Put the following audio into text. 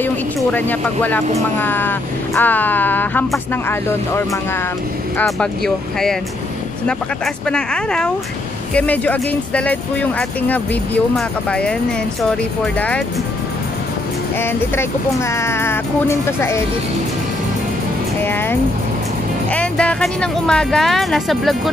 Yung itsura niya pag wala pong mga hampas ng alon or mga bagyo. Ayan. So napakataas pa ng araw. Kaya medyo against the light po yung ating video, mga kabayan. And sorry for that. And itry ko pong kunin to sa edit. Ayan. And kaninang umaga, nasa vlog ko.